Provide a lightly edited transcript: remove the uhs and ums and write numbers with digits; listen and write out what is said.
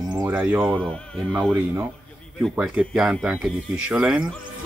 Moraiolo e Maurino, più qualche pianta anche di Picholine.